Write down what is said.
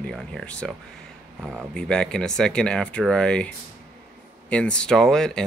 On here. So I'll be back in a second after I install it.